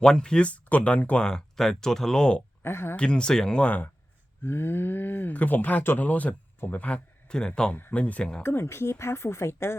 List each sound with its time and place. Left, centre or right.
0.0 s speech: centre
2.6 s speech: left
2.9 s speech: centre
4.4 s speech: left; by 7.8 s centre
7.8 s speech: left
8.4 s speech: left